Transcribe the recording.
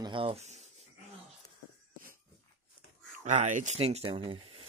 The house. Ah, it stinks down here.